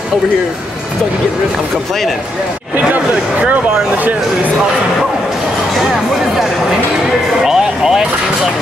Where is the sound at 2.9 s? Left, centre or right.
Right.